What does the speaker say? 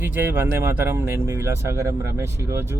జై వందే మాతరం. నేను మీ విలాసాగరం రమేష్. ఈరోజు